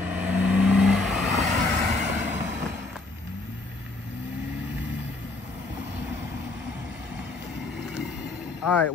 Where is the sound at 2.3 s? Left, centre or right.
Centre.